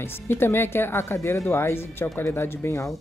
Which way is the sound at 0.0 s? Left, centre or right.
Left.